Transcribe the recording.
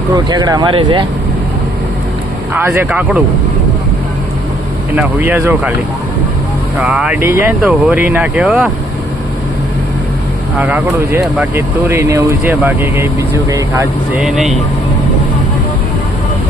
કાકડું ઠેકડા મારે છે. આ છે કાકડું, એના હુયા જો ખાલી. તો આ અડી જાય ને તો હોરી નાખે હો. આ કાકડું છે, બાકી તુરી ને એવું છે, બાકી કઈ બીજું કઈ ખાસ છે નહીં.